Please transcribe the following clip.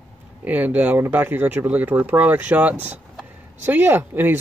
And on the back, you got your obligatory product shots. So yeah, and he's